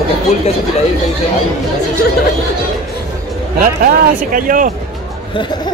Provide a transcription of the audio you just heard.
Pulca ese Filadelfia, dice, ay, ¡Ah, se cayó!